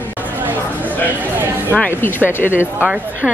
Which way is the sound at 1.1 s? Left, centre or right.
Right.